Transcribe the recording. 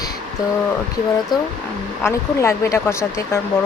তো কী বলতো, অনেকক্ষণ লাগবে এটা কষাতে, কারণ বড়।